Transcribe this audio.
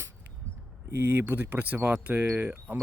І будуть працювати.